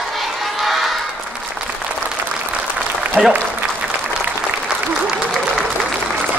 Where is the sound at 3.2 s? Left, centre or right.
Right.